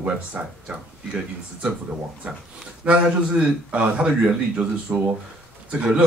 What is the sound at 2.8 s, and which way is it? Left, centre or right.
Speech, right.